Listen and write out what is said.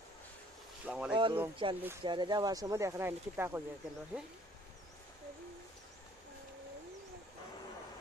আসসালামু আলাইকুম। ও লুচ্চা, লুচ্চা রে, যাওয়ার সময় দেখরায় নি কিতা কইয়া গেল, হ্যাঁ?